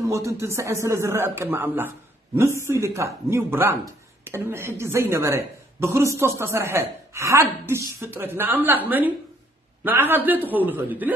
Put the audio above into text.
ሞትን ትንሳኤን ስለ ዝረአ ቅድሚ ኣምላኽ ንሱ ኢልካ new brand፣ ቅድሚ ሕጂ ዘይነበረ ብክርስቶስ ተሰርሐ ሓድሽ ፍጥረት። ንኣምላኽ መን እዩ? ንዓኻ ድሌት ክኸውን ይኽእል እዩ።